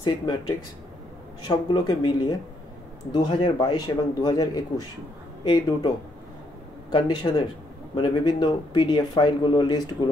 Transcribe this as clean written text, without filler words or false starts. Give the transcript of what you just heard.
Seat matrix সবগুলোকে মিলিয়ে 2022 এবং 2021 এই দুটো কন্ডিশনের মানে বিভিন্ন পিডিএফ ফাইলগুলো, লিস্টগুলো।